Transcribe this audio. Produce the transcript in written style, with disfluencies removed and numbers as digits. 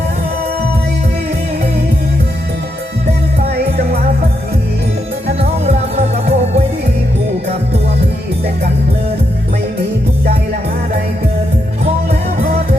เต้นไปจังหวะสักที ถ้าน้องรำมาสะโพกไว้ดีคู่กับตัวพี่เต้นกันเพลิน ไม่มีทุกข์ใจและหาใดเกินมองแล้วขอเธอ